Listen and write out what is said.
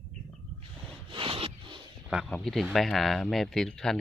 ฝากความคิดถึงไปหาแม่ FC ทุกท่าน